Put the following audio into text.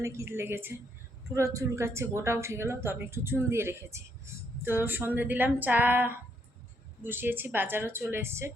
কি লেগেছে, পুরো চুলকাচ্ছে, গোটা উঠে গেল। তো আমি একটু চুন দিয়ে রেখেছি। তো সন্ধে দিলাম, চা বসিয়েছি, বাজারও চলে এসছে।